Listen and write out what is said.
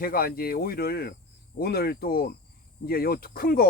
제가 이제 오이를 오늘 또 이제 요 큰 거.